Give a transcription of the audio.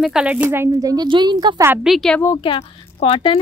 में colour design मिल जाएंगे। जो इनका फैब्रिक है वो क्या कॉटन?